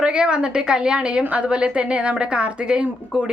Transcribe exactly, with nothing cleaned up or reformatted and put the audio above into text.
പുറകെ വന്നിട്ട് കല്യാണിയും അതുപോലെ തന്നെ നമ്മുടെ കാർത്തികയും കൂടി.